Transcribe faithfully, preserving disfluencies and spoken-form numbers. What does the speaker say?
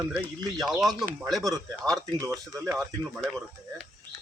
ಅಂದರೆ ಇಲ್ಲಿ ಯಾವಾಗಲೂ ಮಳೆ ಬರುತ್ತೆ. ಆರು ತಿಂಗಳು, ವರ್ಷದಲ್ಲಿ ಆರು ತಿಂಗಳು ಮಳೆ ಬರುತ್ತೆ.